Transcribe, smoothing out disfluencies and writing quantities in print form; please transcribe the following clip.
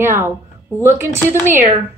Now, look into the mirror.